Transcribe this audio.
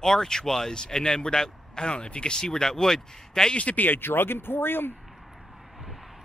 Arch was, and then where that, I don't know if you can see where that wood, that used to be a drug emporium.